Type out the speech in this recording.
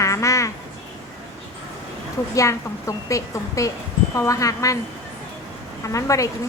มา ทุกอย่างต้องตรงเป๊ะตรงเป๊ะ เพราะว่าฮักมัน ถ้ามันบ่ได้กิน